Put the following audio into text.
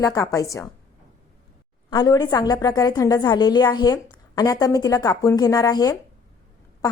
कापायचं. आलूवडी चांगल्या प्रकारे थंड झालेली आहे आणि आता मी तिला कापून घेणार आहे.